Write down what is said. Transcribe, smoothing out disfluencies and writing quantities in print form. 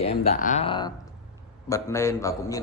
Em đã bật lên và cũng như.